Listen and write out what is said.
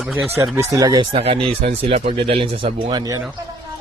Tapos yung service nila guys, nakanisan sila pagdadalhin sa sabungan, yan oh.